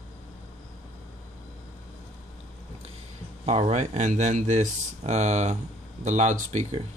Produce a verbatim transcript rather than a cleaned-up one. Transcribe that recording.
All right, and then this, uh, the loudspeaker.